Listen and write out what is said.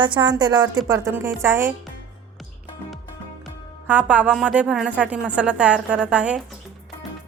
छान तेलावरती परतून घ्यायचा आहे. हा पावामध्ये भरण्यासाठी मसाला तयार करत आहे.